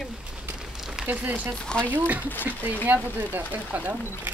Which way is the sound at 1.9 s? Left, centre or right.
Right.